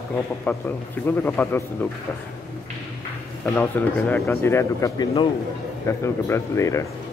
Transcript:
Copa, segunda Copa Sinuca. Canal Sinuca, né? Direto do Campinou, da sinuca brasileira.